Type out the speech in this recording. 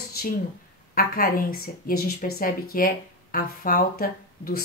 Gostinho, a carência, e a gente percebe que é a falta do